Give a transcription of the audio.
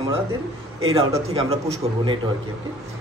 আমাদের এই রাউটার থেকে আমরা পুশ করবো নেটওয়ার্কে। ওকে।